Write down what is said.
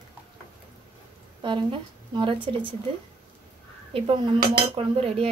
பாருங்கள், நுரைச்சிடுச்சுது. இப்போ நம்ம மோர் குழம்பு ரெடி.